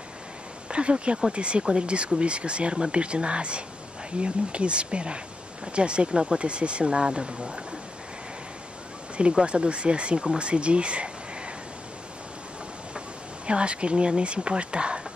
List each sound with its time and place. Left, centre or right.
0.7 s speech: right
9.3 s speech: right
13.5 s speech: right